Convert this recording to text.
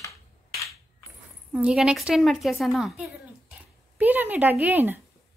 ಈಗ ನೆಕ್ಸ್ಟ್ ಏನು ಮಾಡ್ತೀಯ ಸಾನು? Pyramid again.